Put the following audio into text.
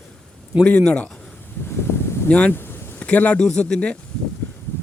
മുളിയന്നട. ഞാൻ കേരള ടൂറിസത്തിന്റെ.